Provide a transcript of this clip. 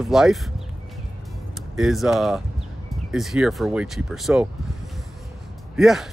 Life is here for way cheaper. So yeah,